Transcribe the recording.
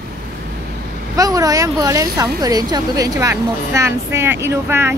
Vâng, vừa rồi em vừa lên sóng gửi đến cho quý vị anh chị bạn một dàn xe Innova.